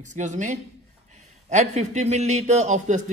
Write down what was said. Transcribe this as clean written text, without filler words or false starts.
Excuse me. Add 50 milliliter of the